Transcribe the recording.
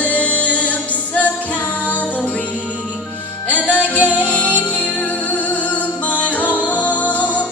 Glimpse of Calvary, and I gave you my all.